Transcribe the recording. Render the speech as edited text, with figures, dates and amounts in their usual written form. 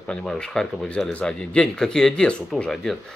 Понимаю, что Харьков вы взяли за один день, как и Одессу тоже. Одесса.